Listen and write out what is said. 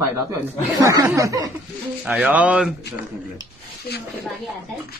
Tayo dati yan. Ayun.